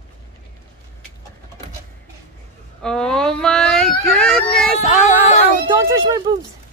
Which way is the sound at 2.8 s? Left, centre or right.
Centre.